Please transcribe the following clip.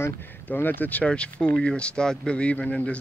Don't let the church fool you and start believing in this.